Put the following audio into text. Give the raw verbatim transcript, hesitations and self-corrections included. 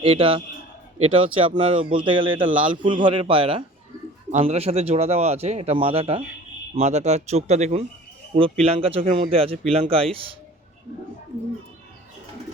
এটা এটা হচ্ছে আপনার বলতে গেলে এটা লাল ফুল ঘরের পায়রা, আন্ধ্রার সাথে জোড়া দেওয়া আছে। এটা মাদাটা, মাদাটার চোখটা দেখুন পুরো পিলাঙ্কা চোখের মধ্যে আছে, পিলাঙ্কা আইস।